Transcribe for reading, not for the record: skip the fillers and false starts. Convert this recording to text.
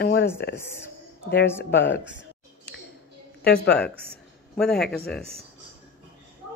And what is this? There's bugs. There's bugs. What the heck is this?